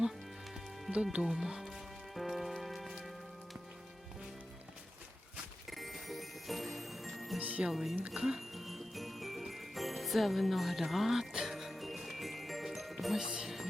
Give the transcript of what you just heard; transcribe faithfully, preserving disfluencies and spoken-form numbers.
Додому. Ось ялинка. Це виноград. Ось.